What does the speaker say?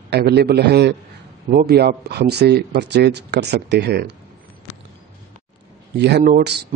Available हैं, वो भी आप हमसे परचेज कर सकते हैं। यह नोट्स।